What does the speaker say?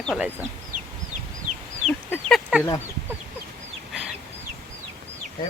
खोलायचं. केला.